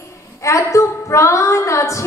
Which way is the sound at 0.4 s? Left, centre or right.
Left.